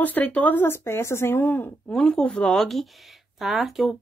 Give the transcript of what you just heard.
Mostrei todas as peças em um único vlog, tá? Que eu